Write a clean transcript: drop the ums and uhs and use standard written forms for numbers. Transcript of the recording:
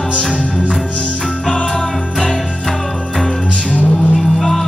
Choose.